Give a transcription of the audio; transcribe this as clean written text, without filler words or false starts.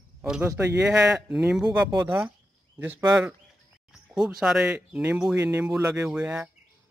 और दोस्तों ये है नींबू का पौधा, जिस पर खूब सारे नींबू ही नींबू लगे हुए हैं।